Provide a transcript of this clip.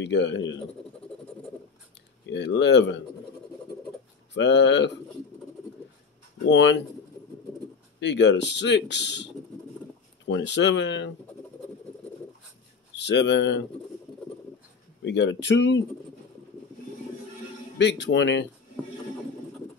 We got here? Yeah, 11, 5, 1. He got a 6, 27, 7. We got a 2, big 20.